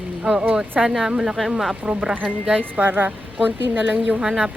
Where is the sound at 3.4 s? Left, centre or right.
Right.